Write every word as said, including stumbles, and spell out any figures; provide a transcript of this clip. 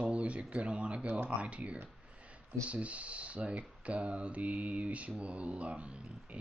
You're gonna wanna go high tier. This is like uh, the usual um,